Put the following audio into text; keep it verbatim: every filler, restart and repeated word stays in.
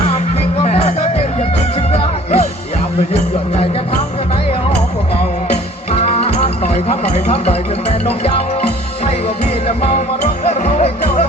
ทิ้งว่าแม่จะเต็มอย่างจริงฉันรักอยากไปเยี่ยมหยอดใจจะทำกันไหนห้องเบาๆทำหน่อยทำหน่อยทำหน่อยจนแม่นงเยาใช่ว่าพี่จะเมามารบเฮ้ยเจ้า.